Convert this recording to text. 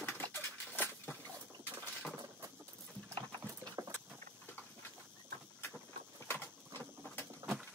(no speech)